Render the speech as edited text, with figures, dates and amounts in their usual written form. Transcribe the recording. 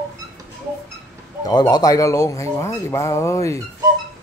Trời ơi, bỏ tay ra luôn, hay quá chị ba ơi.